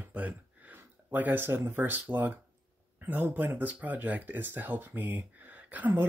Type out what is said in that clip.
But like I said in the first vlog, the whole point of this project is to help me kind of